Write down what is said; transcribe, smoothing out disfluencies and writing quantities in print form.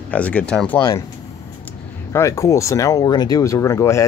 has a good time flying. All right, cool. So now what we're gonna do is we're gonna go ahead